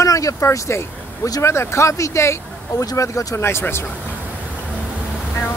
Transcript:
On your first date, would you rather a coffee date or would you rather go to a nice restaurant? I don't